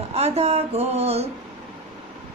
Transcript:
आधा गोल।